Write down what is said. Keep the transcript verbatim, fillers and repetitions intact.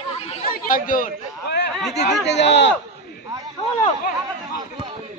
একজন নিচে নিচে যা।